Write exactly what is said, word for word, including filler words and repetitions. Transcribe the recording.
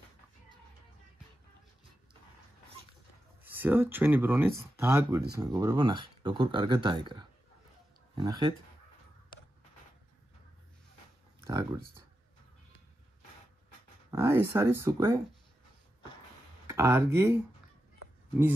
всё, ჩვენი ბრონიც დააკვირდით მეგობრებო, ნახეთ, როგორ კარგად დაეკრა. ნახეთ. დააკვირდით. აი ეს არის უკვე კარგი.